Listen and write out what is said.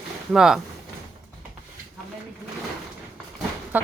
บ่ ทำได้ไม่คุ้ม